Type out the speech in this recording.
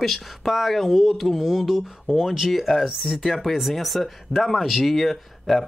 Para um outro mundo onde se tem a presença da magia,